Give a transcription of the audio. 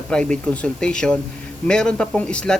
Private consultation. Meron pa pong slot.